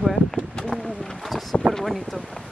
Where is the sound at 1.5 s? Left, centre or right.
Left.